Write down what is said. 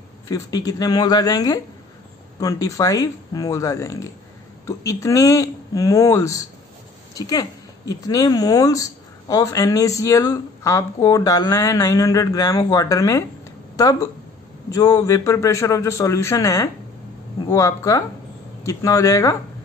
50 कितने मोल्स आ जाएंगे? 25 मोल्स आ जाएंगे। तो इतने मोल्स, ठीक है, इतने moles of NaCl आपको डालना है 900 gram of water में, तब जो vapour pressure of जो सॉल्यूशन है वो आपका कितना हो जाएगा?